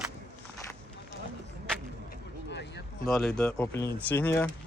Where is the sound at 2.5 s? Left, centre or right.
Left.